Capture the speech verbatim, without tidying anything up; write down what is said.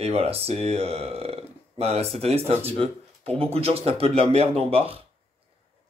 Et voilà, c'est. Euh, bah, cette année, c'était un petit peu. Pour beaucoup de gens, c'était un peu de la merde en barre.